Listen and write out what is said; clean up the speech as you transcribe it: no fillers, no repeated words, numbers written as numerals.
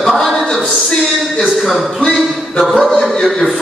Bondage of sin is complete. Your